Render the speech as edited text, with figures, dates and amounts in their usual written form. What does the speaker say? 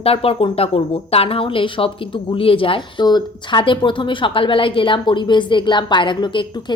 কোনটার পর কোনটা করব, তা না হলে সব কিন্তু গুলিয়ে যায়। তো ছাদে প্রথমে সকালবেলায় গেলাম, পরিবেশ দেখলাম, পায়রাগুলোকে একটু।